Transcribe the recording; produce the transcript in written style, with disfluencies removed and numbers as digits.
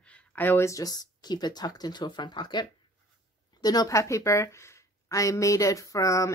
I always just keep it tucked into a front pocket. The notepad paper, I made it from